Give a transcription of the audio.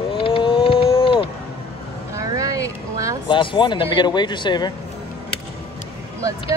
Oh. All right, last one, and then we get a wager saver. Let's go.